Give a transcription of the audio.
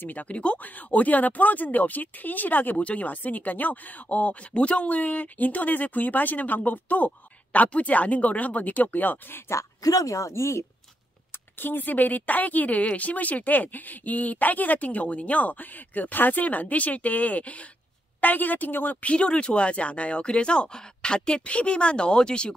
그리고 어디 하나 부러진 데 없이 튼실하게 모종이 왔으니까요. 모종을 인터넷에 구입하시는 방법도 나쁘지 않은 거를 한번 느꼈고요. 자, 그러면 이 킹스베리 딸기를 심으실 땐 이 딸기 같은 경우는요, 그 밭을 만드실 때 딸기 같은 경우는 비료를 좋아하지 않아요. 그래서 밭에 퇴비만 넣어주시고.